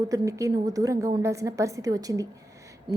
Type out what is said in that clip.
కూతురికి నువ్వు దూరంగా ఉండాల్సిన పరిస్థితి వచ్చింది.